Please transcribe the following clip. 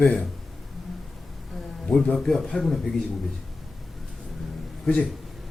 배예요? 뭘 몇 배야? 8분의 125배지. 그지?